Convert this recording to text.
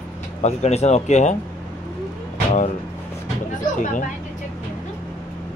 बाकी condition okay है और बाकी सब ठीक है।